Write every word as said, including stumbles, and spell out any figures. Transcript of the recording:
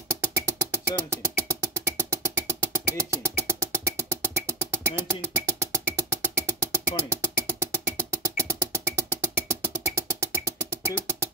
seventeen, eighteen, nineteen, twenty, two.